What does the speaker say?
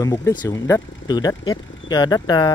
Mục đích sử dụng đất từ đất.